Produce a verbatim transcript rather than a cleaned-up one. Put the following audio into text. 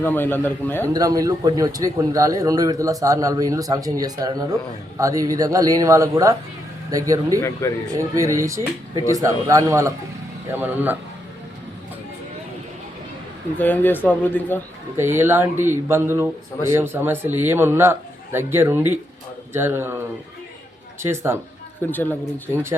ఇండ్లు అందరికీ ఉన్నాయా? ఇందిరమ్మ ఇల్లు కొన్ని వచ్చినాయి, కొన్ని రాలే. రెండో విడతలో సార్ నలభై ఇండ్లు శాంక్షన్ చేస్తారన్నారు. అదే విధంగా లేని వాళ్ళకు కూడా దగ్గరుండి ఎంక్వైరీ చేసి పెట్టిస్తారు, రాని వాళ్ళకు ఏమైనా ఉన్నా. ఇంకా ఏం చేస్తావు అభివృద్ధి ఇంకా? ఇంకా ఎలాంటి ఇబ్బందులు, ఏం సమస్యలు ఏమన్నా దగ్గరుండి జ చేస్తాను. పెన్షన్ల గురించి? పెన్షన్.